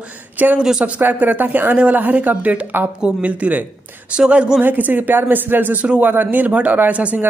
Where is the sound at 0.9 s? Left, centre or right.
Right; by 4.6 s centre.